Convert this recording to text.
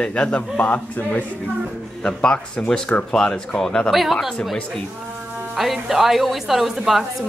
Not the box and whiskey. The box and whisker plot is called, not the box and whiskey. Wait, hold on, wait. I always thought it was the box and